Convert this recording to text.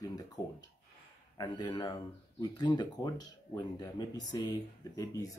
Clean the cord. And then we clean the cord when maybe say the baby is